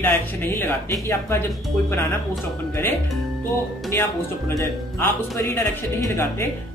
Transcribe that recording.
Redirection नहीं लगाते कि आपका जब कोई पुराना पोस्ट ओपन करे तो नया पोस्ट ओपन हो जाए, आप उस पर रीडायरेक्शन नहीं लगाते।